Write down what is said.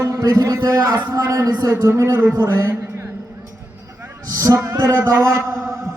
পৃথিবীতে আসমানের নিচে জমিনের উপরে সত্যের দাওয়াত।